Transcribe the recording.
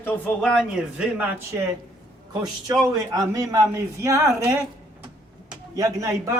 To wołanie, wy macie kościoły, a my mamy wiarę, jak najbardziej.